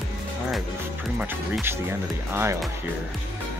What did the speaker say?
All right, we've pretty much reached the end of the aisle here.